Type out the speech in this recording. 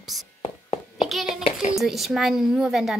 Wir gehen in den Krieg. Also ich meine nur, wenn da